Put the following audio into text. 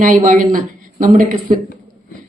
വാഴുന്ന നമ്മുടെ ക്രിസ്തു.